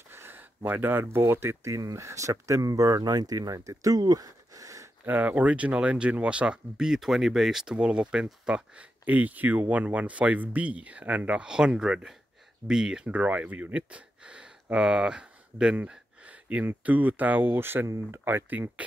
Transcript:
My dad bought it in September 1992. Original engine was a B20 based Volvo Penta AQ115B and a 100B drive unit. Then in 2000, I think